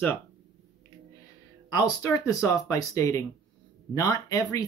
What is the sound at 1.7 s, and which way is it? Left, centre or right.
Speech, centre.